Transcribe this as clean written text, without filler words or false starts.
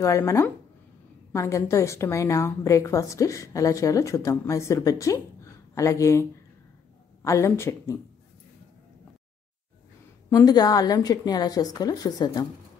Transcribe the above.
ఇవాళ మనం మనకెంతో ఇష్టమైన బ్రేక్ఫాస్ట్ డిష్ ఎలా చేయాలో చూద్దాం. మైసూర్ బజ్జీ, అలాగే అల్లం చట్నీ. ముందుగా అల్లం చట్నీ ఎలా చేసుకోవాలో చూసేద్దాం.